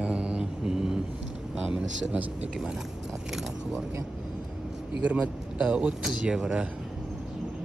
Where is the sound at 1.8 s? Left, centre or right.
Right.